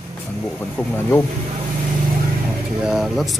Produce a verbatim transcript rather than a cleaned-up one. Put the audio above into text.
Toàn bộ phần khung là nhôm. Thì lớp.